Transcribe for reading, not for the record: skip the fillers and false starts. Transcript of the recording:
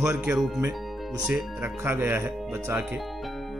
के रूप में उसे रखा गया है बचा के।